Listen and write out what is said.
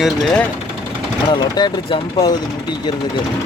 வருது. ஆனால் லொட்டேட்டர் ஜம்ப் ஆகுது முட்டிக்கிறதுக்கு.